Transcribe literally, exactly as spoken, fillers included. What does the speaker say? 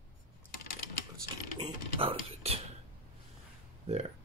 Let's get me out of it. There.